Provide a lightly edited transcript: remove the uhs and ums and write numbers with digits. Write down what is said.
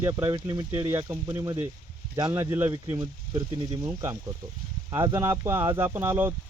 India private limited या कंपनीमध्ये जालना जिल्हा विक्री प्रतिनिधी म्हणून काम करतो. आज आपण आलो आहोत.